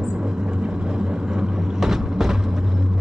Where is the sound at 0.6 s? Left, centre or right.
Centre.